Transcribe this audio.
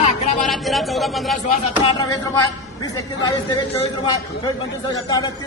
11, 12, 13, 14, 15, 16, 17, 18, 20 रुपये, 20, 21, 22, 23, 24 रुपये, 24, 25, 26, 27, 28, 30.